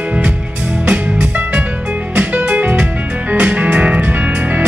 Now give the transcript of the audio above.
(no speech)